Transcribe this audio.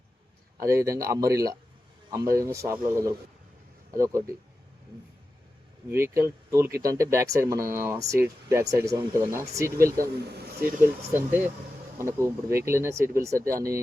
అదేవిధంగా అంబరిల్లా షాప్లలో దొరుకుతుంది, అదొకటి. Vehicle tool kit అంటే బ్యాక్ సైడ్ మన seat back side ఉంటుందన్న. సీట్ బెల్ట్స్ అంటే మనకు ఇప్పుడు వెహికల్ అయినా సీట్ బెల్ట్స్ అంటే అన్ని.